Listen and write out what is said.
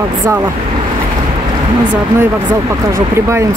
Вокзала. Ну, заодно и вокзал покажу. Прибавим.